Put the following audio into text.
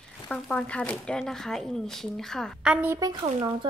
ปังปอนคาบิด้วยนะคะ อีกหนึ่งชิ้นค่ะ อันนี้เป็นของน้อง